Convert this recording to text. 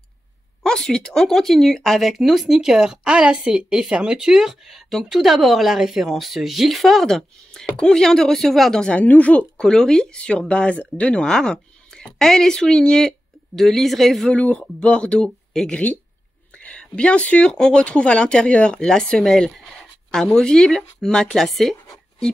Ensuite, on continue avec nos sneakers à lacets et fermeture. Donc tout d'abord la référence Gilford qu'on vient de recevoir dans un nouveau coloris sur base de noir. Elle est soulignée de liseré velours bordeaux et gris. Bien sûr, on retrouve à l'intérieur la semelle amovible, matelassée.